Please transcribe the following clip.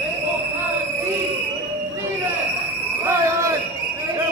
Demokratie, Liebe, Freiheit!